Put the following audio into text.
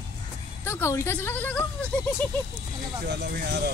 तो का उल्टा चला लगो। वाला भी आ रहा।